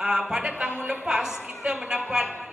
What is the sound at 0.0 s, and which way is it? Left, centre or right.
A woman's voice, centre.